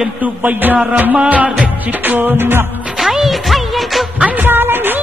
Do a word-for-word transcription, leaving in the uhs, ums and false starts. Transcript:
అంటూ వయ్యారమా రెచ్చిపోనా. High high అంటూ అందాలని.